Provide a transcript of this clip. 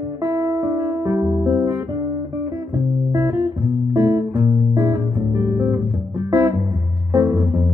(no speech)